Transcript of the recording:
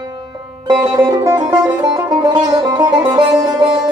(no speech)